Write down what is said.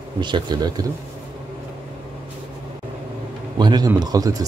بالشكل ده كده. وهندهن من خلطة.